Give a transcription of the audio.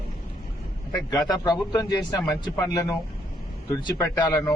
అంటే గత ప్రభుత్వం చేసిన మంచి పనులను తుడిచిపెట్టాలనో.